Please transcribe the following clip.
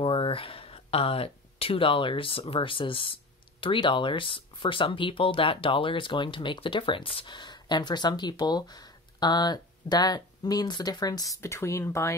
Or $2 versus $3, for some people that dollar is going to make the difference. And for some people, that means the difference between buying